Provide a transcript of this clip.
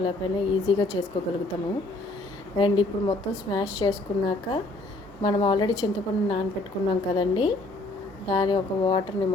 లేకపోయినా ఈజీగా చేసుకోగలుగుతాము. అండ్ ఇప్పుడు మొత్తం స్మాష్ చేసుకున్నాక మనం ఆల్రెడీ చింతపండు నానబెట్టుకున్నాం కదండి, దాని ఒక వాటర్ని.